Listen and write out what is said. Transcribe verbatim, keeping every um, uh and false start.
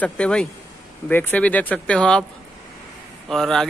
सकते हैं भाई, बैक से भी देख सकते हो आप। और आगे।